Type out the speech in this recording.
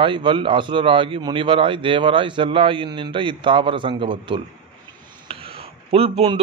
வல் அசுரராகி முனிவராய் தேவராய் செல்லாயின் நின்ற இத்தாவர சங்கமத்துள். புல் பூண்டு.